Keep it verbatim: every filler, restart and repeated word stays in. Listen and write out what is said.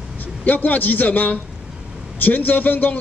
要挂急诊吗？权责分工。